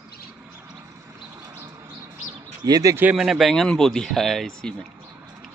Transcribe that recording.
ये देखिए मैंने बैंगन बो दिया है इसी में।